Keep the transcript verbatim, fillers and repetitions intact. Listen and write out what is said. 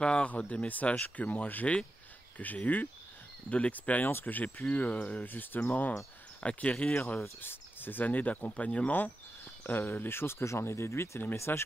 Part des messages que moi j'ai, que j'ai eus, de l'expérience que j'ai pu euh, justement acquérir euh, ces années d'accompagnement, euh, les choses que j'en ai déduites et les messages.